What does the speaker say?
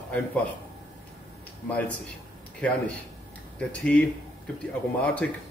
Einfach malzig, kernig. Der Tee gibt die Aromatik.